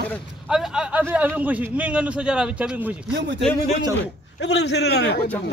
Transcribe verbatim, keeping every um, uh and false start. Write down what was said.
A bɛ a bɛ a bɛ n gosi min ka nisɔndiya, a bɛ cɛ bɛ n gosi. N ye mun tɛ, i ko cago. E bolo bɛ se ne la dɛ.